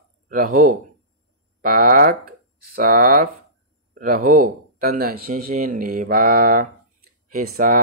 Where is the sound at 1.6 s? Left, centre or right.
Right.